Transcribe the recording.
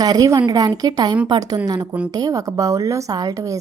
Curry వండడానికి time పడుతుంది అనుకుంటే ఒక బౌల్లో సాల్ట్.